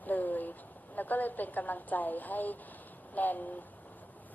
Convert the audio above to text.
เลย แล้วก็เลยเป็นกำลังใจให้ แนน